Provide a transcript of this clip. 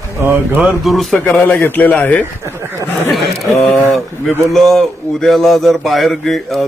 घर दुरुस्त करायला घेतलेलं आहे. मी बोललो उद्याला जर बाहेर.